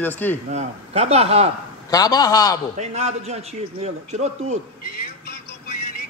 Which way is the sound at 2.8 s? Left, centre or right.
Right.